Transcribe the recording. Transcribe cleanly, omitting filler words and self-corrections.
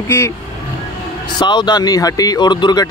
की सावधानी हटी और दुर्घटना।